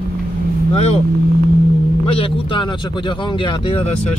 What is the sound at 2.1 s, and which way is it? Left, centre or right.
Speech, left.